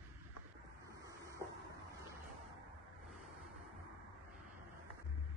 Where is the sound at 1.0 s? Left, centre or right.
Centre.